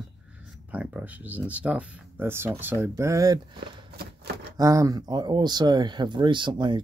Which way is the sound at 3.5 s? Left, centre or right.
Right.